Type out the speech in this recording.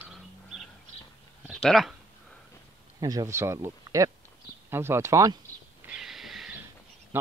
That's better. How's the other side look? Yep, other side's fine.